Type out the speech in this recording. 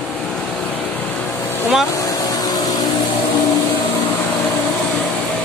Umar.